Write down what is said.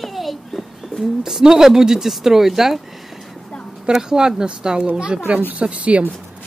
Снова будете строить, да? Да. Прохладно стало уже прям совсем.